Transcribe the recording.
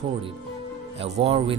Award-winning.